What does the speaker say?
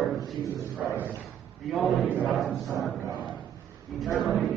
Jesus Christ, the only begotten Son of God, eternally.